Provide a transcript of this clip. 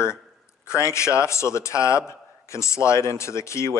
Crankshaft so the tab can slide into the keyway.